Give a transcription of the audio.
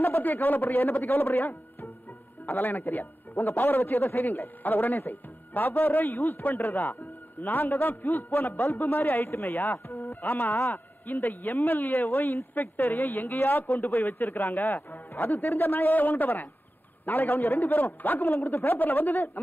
என்ன பத்தி கவலைப்படுறியா? என்ன பத்தி கவலைப்படுறியா? அதெல்லாம் எனக்கு தெரியாது. உங்க பவரை வச்சு எதை செய்வீங்களே அதை உடனே செய். பவரை யூஸ் பண்றதா? நாங்க தான் ஃபியூஸ் போன பல்பு மாதிரி ஆயிட்டுமேயா. ஆமா, இந்த எம்எல்ஏவும் இன்ஸ்பெக்டரையும் எங்கேயா கொண்டு போய் வச்சிருக்காங்க? அது தெரிஞ்ச நான் ஏன் உங்ககிட்ட வரேன்? நாளைக்கு அவங்க ரெண்டு பேரும் வாக்குமூலம் கொடுத்து பேப்பர்ல வந்தது.